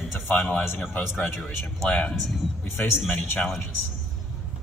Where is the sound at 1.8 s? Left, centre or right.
Centre.